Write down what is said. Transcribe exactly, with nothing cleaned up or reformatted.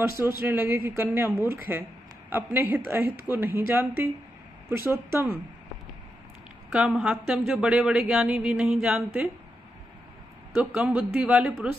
और सोचने लगे कि कन्या मूर्ख है, अपने हित अहित को नहीं जानती। पुरुषोत्तम का महात्म्य जो बड़े बड़े ज्ञानी भी नहीं जानते, तो कम बुद्धि वाले पुरुष।